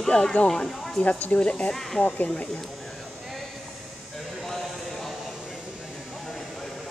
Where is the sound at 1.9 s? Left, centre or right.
Left.